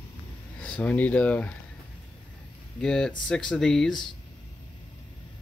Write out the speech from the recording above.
So I need to get 6 of these.